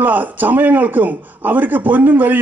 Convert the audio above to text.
ചമയങ്ങൾക്കും അവർക്ക് പൊന്നും വിലയും.